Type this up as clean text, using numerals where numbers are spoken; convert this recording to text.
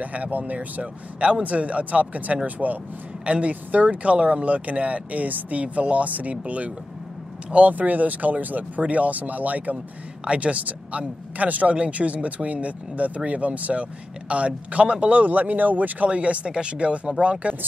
To have on there. So that one's a top contender as well. And the third color I'm looking at is the Velocity Blue. All three of those colors look pretty awesome. I like them. I'm kind of struggling choosing between the three of them. So comment below, let me know which color you guys think I should go with my Bronco.